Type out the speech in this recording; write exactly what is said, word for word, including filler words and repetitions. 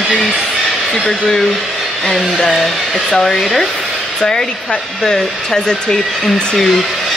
Grease, super glue, and uh, accelerator. So I already cut the Tesa tape into